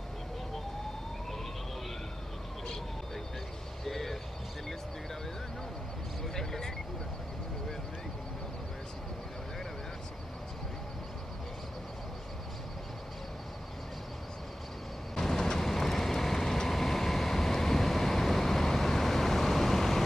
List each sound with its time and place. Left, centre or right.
3.8 s vehicle: centre
6.2 s a sound: centre
15.1 s vehicle: centre
15.6 s vehicle: centre